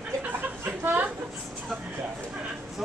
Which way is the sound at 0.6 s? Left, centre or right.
Right.